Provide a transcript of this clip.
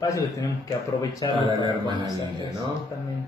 Espacio que tenemos que aprovechar para leer más la Biblia, ¿no? Exactamente.